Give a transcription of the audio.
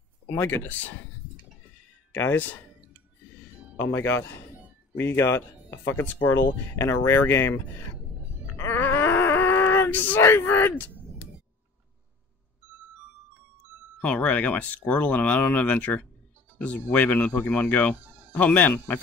Oh my goodness. Guys. Oh my god. We got a fucking Squirtle and a rare game. Excitement! Alright, I got my Squirtle and I'm out on an adventure. This is way better than Pokemon Go. Oh man, my